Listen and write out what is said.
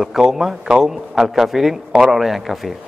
Al-qauma, kaum, al-kafirin, orang-orang yang kafir.